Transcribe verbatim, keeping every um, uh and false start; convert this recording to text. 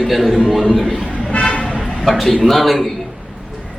ഒരു മോനും കഴിയും. പക്ഷെ ഇന്നാണെങ്കിൽ.